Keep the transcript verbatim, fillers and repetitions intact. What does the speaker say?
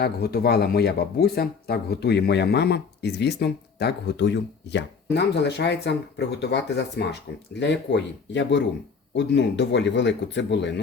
Так готувала моя бабуся, так готує моя мама і, звісно, так готую я. Нам залишається приготувати засмажку, для якої я беру одну доволі велику цибулину.